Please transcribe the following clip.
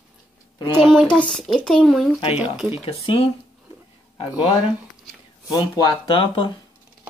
Pronto. E tem muito daquilo. Aí, ó, fica assim. Agora, vamos pôr a tampa.